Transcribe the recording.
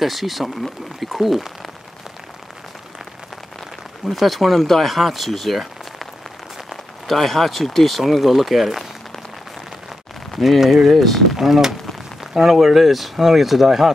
I see something that might be cool. I wonder if that's one of them Daihatsus there. Daihatsu diesel. I'm going to go look at it. Yeah, here it is. I don't know what it is. I don't think it's a Daihatsu.